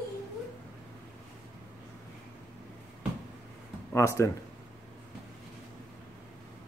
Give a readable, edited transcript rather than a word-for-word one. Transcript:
Austin.